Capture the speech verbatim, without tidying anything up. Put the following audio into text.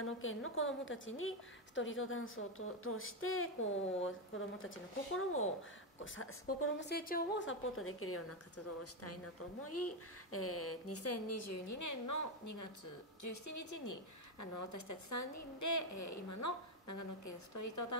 野県の子どもたちにストリートダンスをと通してこう子どもたちの心をこうさ心の成長をサポートできるような活動をしたいなと思い、えー、にせんにじゅうにねんのにがつじゅうしちにちにあの私たちさんにんで、えー、今の長野県ストリートダ